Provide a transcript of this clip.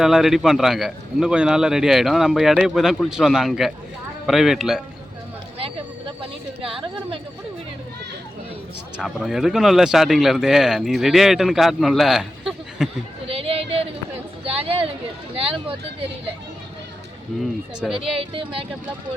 எல்லாம் ரெடி பண்ணுறாங்க. இன்னும் கொஞ்ச நாளில் ரெடி ஆகிடும். நம்ம இடைய போய் தான் குளிச்சுட்டு வந்தோம் அங்கே ப்ரைவேட்டில். ஆமாம், மேக்கப் இப்போ தான் பண்ணிட்டு இருக்கேன். அரைகுறை மேக்கப் கூட வீடியோ எடுக்கிறது. அப்புறம் எடுக்கணும்ல, ஸ்டார்டிங்ல இருந்தே நீ ரெடி ஆகிட்டேன்னு காட்டணும்ல. ரெடி ஆகிட்டே இருக்கு ஃப்ரெண்ட்ஸ், ஜாலியாக இருக்கு. நேரம் போகிறது தெரியல. ம், சரி. ரெடி ஆகிட்டு மேக்கப்லாம்.